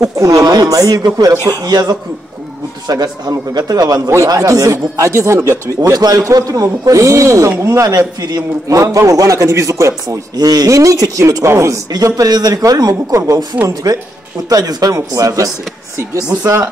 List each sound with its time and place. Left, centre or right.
0.0 s a man's voice: right
8.2 s speech: right
10.3 s a man's voice: right